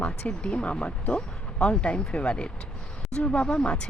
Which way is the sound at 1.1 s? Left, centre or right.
Left.